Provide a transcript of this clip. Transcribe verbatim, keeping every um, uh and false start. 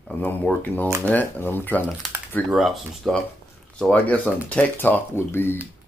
And I'm working on that, and I'm trying to figure out some stuff. So I guess on Tech Talk would be.